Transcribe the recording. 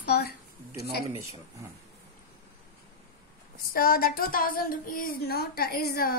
For denomination. So the 2000 rupees note is.